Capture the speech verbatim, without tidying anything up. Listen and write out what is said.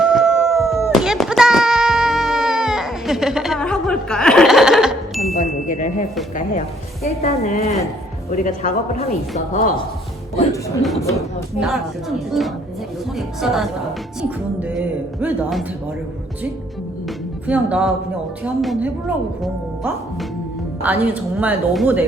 예쁘다. 화장을 하고 올까? 한번 얘기를 해볼까 해요. 일단은 우리가 작업을 함에 있어서 그런데 왜 나한테 말을 걸었지? 그냥 나 그냥 어떻게 한번 해보려고 그런 건가? 아니면 정말 너무 내.